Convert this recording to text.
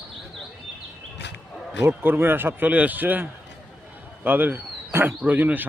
Vote কর্মীরা সব চলে এসছে তাদের প্রয়োজনীয়।